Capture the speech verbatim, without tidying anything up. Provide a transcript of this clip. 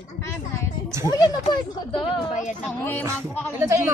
Uy, yan na bayad ko daw. Bayad na. Ang may magkuha kami.